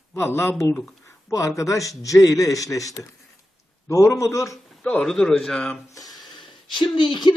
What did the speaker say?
Vallahi bulduk. Bu arkadaş C ile eşleşti. Doğru mudur? Doğrudur hocam. Şimdi iki